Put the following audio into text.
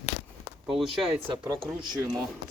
Получається, прокручуємо.